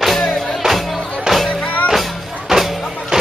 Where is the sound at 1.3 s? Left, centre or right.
Centre.